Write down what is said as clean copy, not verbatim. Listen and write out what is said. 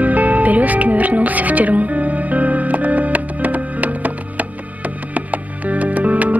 Березкин вернулся в тюрьму.